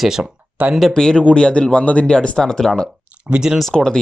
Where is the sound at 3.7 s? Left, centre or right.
Centre.